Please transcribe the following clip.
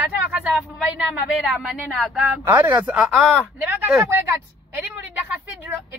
Ate abakazi abafumbo balina amabeere amanene agangu. Ate kasi aa. Ne bagata bwe gati, erimu lidda cathedral.